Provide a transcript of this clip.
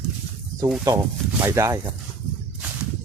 สู้ต่อไปได้ครับ